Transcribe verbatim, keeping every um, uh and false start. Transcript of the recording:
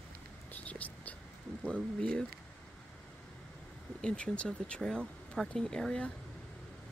It's just a little view. The entrance of the trail parking area.